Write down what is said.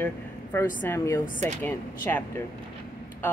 1 Samuel 2nd chapter.